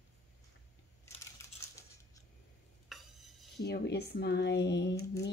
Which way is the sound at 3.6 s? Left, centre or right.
Left.